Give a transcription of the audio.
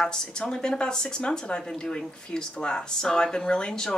It's only been about 6 months that I've been doing fused glass, so I've been really enjoying.